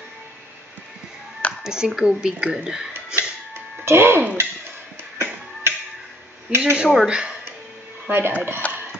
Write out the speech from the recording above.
I think it'll be good. Dang! Use your sword. I died.